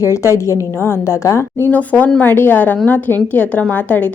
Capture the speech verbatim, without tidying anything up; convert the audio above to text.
ಹೇಳ್ತಾ ಇದೀಯ ನೀನು ಅಂದಾಗ, ನೀನು ಫೋನ್ ಮಾಡಿ ಆ ರಂಗನಾಥ್ ಹೆಂಡತಿ ಹತ್ರ ಮಾತಾಡಿದ್ರೆ.